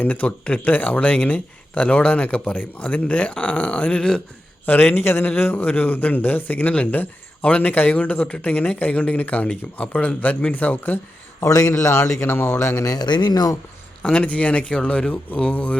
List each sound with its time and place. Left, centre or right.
0.0 s speech: left
4.6 s speech: left
7.7 s speech: left
11.8 s speech: left
12.2 s speech: left
14.0 s speech: left